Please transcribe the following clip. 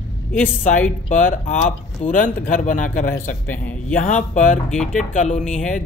इस साइट पर आप तुरंत घर बनाकर रह सकते हैं। यहाँ पर गेटेड कॉलोनी है।